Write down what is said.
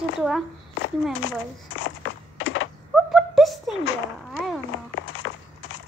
To our new members. Who put this thing here? I don't know.